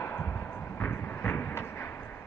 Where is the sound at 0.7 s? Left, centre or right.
Left.